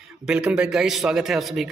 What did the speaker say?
Welcome back guys, स्वागत है आप सभी।